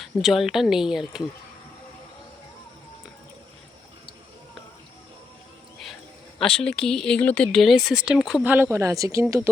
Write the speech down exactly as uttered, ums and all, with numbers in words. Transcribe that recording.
জলটা নেই আর কি। আসলে কি, এগুলোতে ড্রেনেজ সিস্টেম খুব ভালো করা আছে, কিন্তু।